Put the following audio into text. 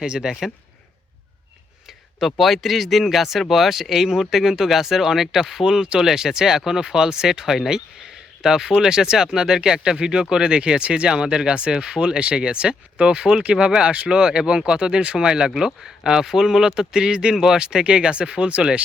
এই যে দেখেন, তো 35 দিন গাছের বয়স। এই মুহূর্তে কিন্তু গাছের অনেকটা ফুল চলে এসেছে, এখনও ফল সেট হয় নাই। তা ফুল এসেছে, আপনাদেরকে একটা ভিডিও করে দেখিয়েছি যে আমাদের গাছে ফুল এসে গেছে। তো ফুল কিভাবে আসলো এবং কতদিন সময় লাগলো? ফুল মূলত 30 দিন বয়স থেকে গাছে ফুল চলে এসেছে।